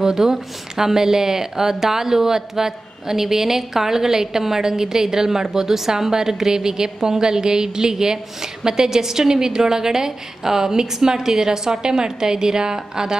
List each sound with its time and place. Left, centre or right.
0.0 s speech: centre